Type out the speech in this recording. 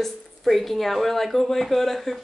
Just freaking out. We're like, oh my god, I hope